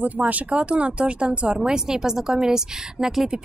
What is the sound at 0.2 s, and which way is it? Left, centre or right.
Speech, right.